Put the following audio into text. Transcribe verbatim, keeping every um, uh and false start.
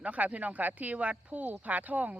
เนาะค่ะพี่น้องค่ะที่วัดผู้ผาทอง